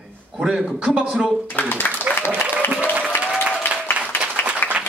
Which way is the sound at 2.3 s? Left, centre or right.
Right.